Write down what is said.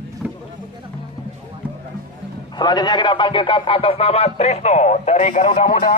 Selanjutnya kita panggilkan atas nama Trisno dari Garuda Muda.